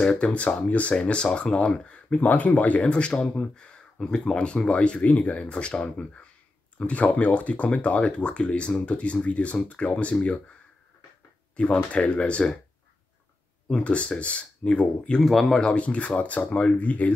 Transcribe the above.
Seite und sah mir seine Sachen an. Mit manchen war ich einverstanden und mit manchen war ich weniger einverstanden. Und ich habe mir auch die Kommentare durchgelesen unter diesen Videos und glauben Sie mir, die waren teilweise unterstes Niveau. Irgendwann mal habe ich ihn gefragt, sag mal, wie hältst